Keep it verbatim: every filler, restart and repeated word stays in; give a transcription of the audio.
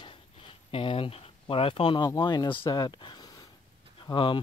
And what I found online is that um,